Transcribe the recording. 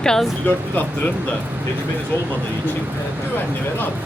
Kalsın. Dörtlü de attırırım da tecrübeniz olmadığı için güvenli ve rahat.